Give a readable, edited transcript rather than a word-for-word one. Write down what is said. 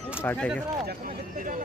Party के।